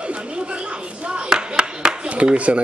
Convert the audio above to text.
Che questa è una